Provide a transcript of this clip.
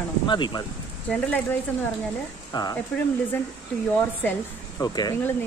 മതി മതി. General advice എന്ന് പറഞ്ഞാൽ എപ്പോഴും listen to your self. നിങ്ങൾ.